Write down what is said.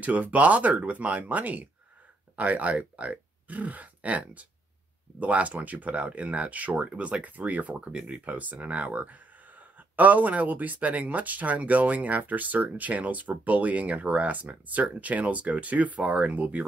To have bothered with my money. And the last one she put out in that short, it was like 3 or 4 community posts in an hour. Oh, and I will be spending much time going after certain channels for bullying and harassment. Certain channels go too far and will be